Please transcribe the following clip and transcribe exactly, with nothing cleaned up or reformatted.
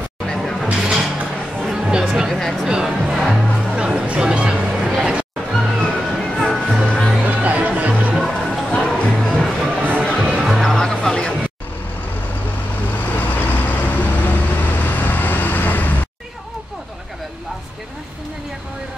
kuusikymmentäyhdeksän. Joo. No, no, Suomessa jostain jos löytyisi. Täällä on aika paljon. Ihan ok tuolla kävelyllä äsken. Nähtiin neljä koiraa.